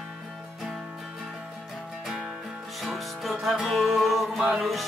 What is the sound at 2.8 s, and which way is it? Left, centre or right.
Music, centre.